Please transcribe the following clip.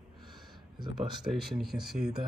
There's a bus station, you can see that.